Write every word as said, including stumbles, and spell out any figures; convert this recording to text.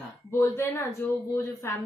बोलते हैं ना, जो वो जो फैमिली।